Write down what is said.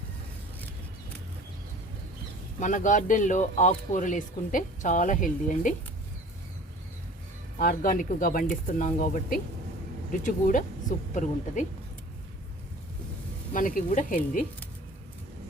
మన గార్డెన్లో ఆకుకూరలు వేసుకుంటే చాలా హెల్దీ అండి. ఆర్గానిక్గా పండిస్తున్నాం కాబట్టి రుచి కూడా సూపర్గా ఉంటుంది, మనకి కూడా హెల్దీ.